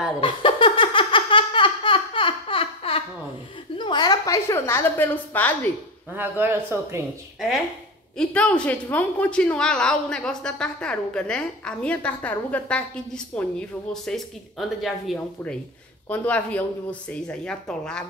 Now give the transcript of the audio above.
Padre. Não era apaixonada pelos padres? Mas agora eu sou crente. É? Então, gente, vamos continuar lá o negócio da tartaruga, né? A minha tartaruga tá aqui disponível, vocês que andam de avião por aí. Quando o avião de vocês aí atolar,